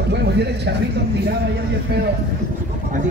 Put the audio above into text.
Huevos, tiene el charrito tirado ahí el pedo. Así.